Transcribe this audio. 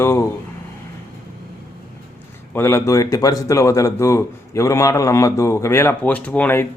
వదలద్దు, ఎట్టి పరిస్థితుల్లో వదలద్దు, ఎవరి మాటలు నమ్మద్దు. ఒకవేళ పోస్ట్ పోన్.